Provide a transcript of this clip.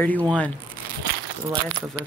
31. The Life of a